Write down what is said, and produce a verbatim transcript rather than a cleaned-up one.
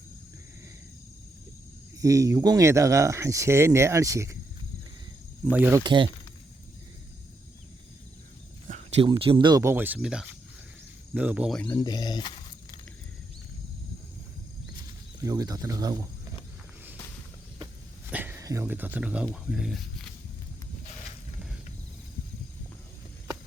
이 유공에다가 한 세, 네 알씩 뭐 요렇게 지금 지금 넣어 보고 있습니다. 넣어 보고 있는데 여기도 들어가고 여기도 들어가고.